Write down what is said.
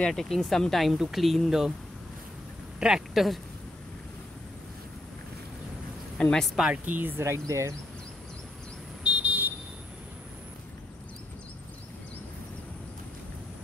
They are taking some time to clean the tractor. And my Sparky is right there.